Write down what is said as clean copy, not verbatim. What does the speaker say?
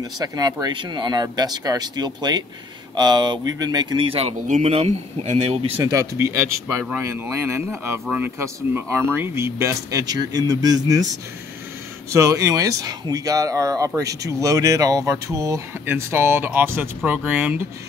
The second operation on our Beskar steel plate. We've been making these out of aluminum, and they will be sent out to be etched by Ryan Lannon of Ronin Custom Armory, the best etcher in the business. So anyways, we got our Operation 2 loaded, all of our tool installed, offsets programmed.